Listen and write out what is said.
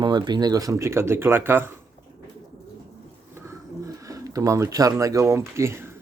Mamy pięknego samczyka deklaka. Tu mamy czarne gołąbki.